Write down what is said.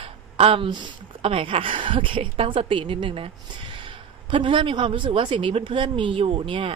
เอาใหม่ค่ะ โอเค ตั้งสตินิดนึงนะ เพื่อนๆมีความรู้สึกว่าสิ่งที่เพื่อนๆมีอยู่เนี่ย